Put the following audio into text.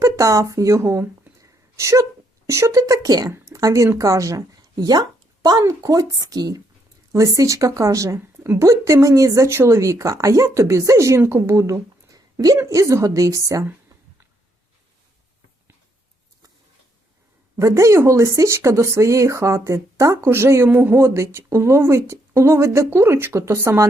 Питав його, що ти таке? А він каже: "Я пан Коцький". Лисичка каже: "Будь ти мені за чоловіка, а я тобі за жінку буду". Він і згодився. Веде його лисичка до своєї хати, так уже йому годить, уловить де курочку, то сама.